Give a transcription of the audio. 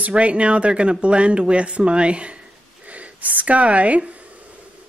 Right now they're going to blend with my sky.